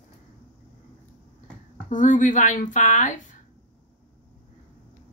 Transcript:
RWBY Volume 5.